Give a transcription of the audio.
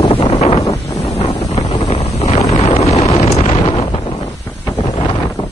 (no speech)